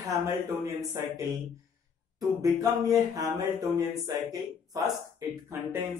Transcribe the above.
Hamiltonian cycle? To become a Hamiltonian cycle, first it contains